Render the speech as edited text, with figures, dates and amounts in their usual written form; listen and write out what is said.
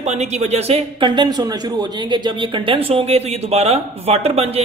पानी की वजह से कंडेंस होना शुरू हो जाएंगे। जब ये कंडेंस होंगे तो ये दोबारा वाटर बन जाएंगे।